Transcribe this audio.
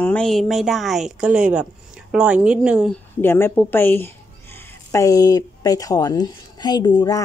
ไม่ได้ก็เลยแบบรออีกนิดนึง เดี๋ยวแม่ปุ๊ไปถอนให้ดูราก